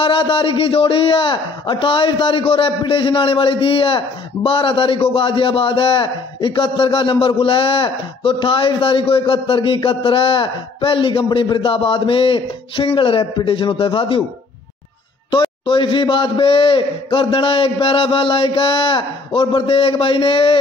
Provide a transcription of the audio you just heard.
12 तारीख की जोड़ी है, 28 तारीख को रेपिटेशन आने वाली थी है, 12 तारीख को गाजियाबाद है, 71 का नंबर खुला है, तो 28 तारीख को 71 की 71 है। पहली कंपनी फरीदाबाद में सिंगल रेपिटेशन होता है साथियों। तो इसी बात पे कर देना एक प्यारा सा लाइक है और प्रत्येक भाई ने।